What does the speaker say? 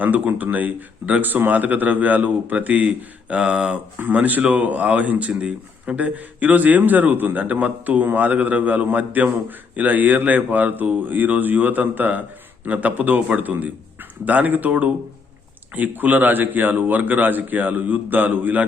అందుకుంటున్నాయి. Drugs, మాదక ద్రవ్యాలు ప్రతి మనిషిలో ఆవహించింది. అంటే ఈరోజు ఏం జరుగుతుంది అంటే మత్తు, మాదక ద్రవ్యాలు, మద్యము ఇలా ఏర్లై పారుతూ ఈరోజు యువతంతా తప్పుదోవ పడుతుంది. దానికి తోడు ఈ కుల రాజకీయాలు, వర్గ రాజకీయాలు, యుద్ధాలు ఇలాంటి.